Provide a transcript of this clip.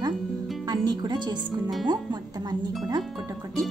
అన్నీ కూడా చేసుకుందాము. మొత్తం అన్నీ కూడా ఒకటొకటి.